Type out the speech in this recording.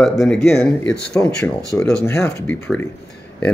But then again, it's functional, so it doesn't have to be pretty. And